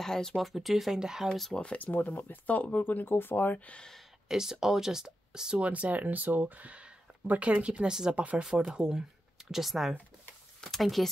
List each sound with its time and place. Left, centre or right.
0.0 s speech: centre
1.6 s speech: left
2.0 s speech: left
4.3 s speech: centre